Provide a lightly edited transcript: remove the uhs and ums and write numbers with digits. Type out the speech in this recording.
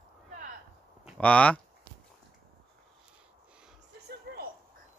What? Is this a rock?